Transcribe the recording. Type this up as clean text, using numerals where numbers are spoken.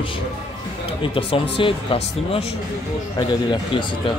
Itt a szomszéd, Castillos, egyedileg készített.